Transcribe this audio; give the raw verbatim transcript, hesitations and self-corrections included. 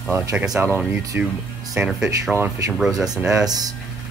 Uh, check us out on YouTube, Sander Fit Strong, Fishing Bros S N S.